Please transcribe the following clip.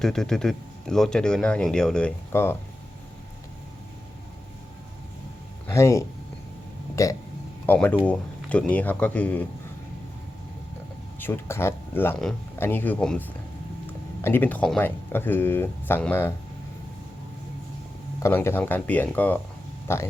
ตืดตืดตืดรถจะเดินหน้าอย่างเดียวเลย ก็ ให้ แกะออกมาดูจุดนี้ครับก็คือ ชุดคลัตช์หลัง อันนี้คือผม อันนี้เป็นของใหม่ก็คือสั่งมา กำลังจะทำการเปลี่ยนก็ถ่าย